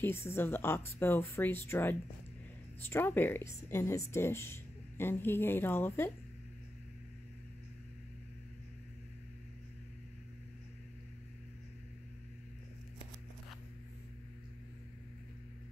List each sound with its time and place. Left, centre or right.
0.0 s speech: centre